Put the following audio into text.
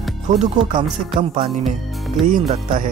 खुद को कम से कम पानी में क्लीन रखता है।